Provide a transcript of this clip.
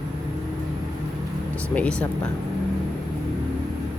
Tapos may isa pa.